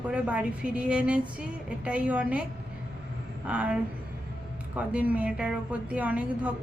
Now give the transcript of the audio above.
করে বাড়ি ফিরিয়ে এনেছি, এটাই অনেক। আর কদিন মেয়েটার ওপর দিয়ে অনেক।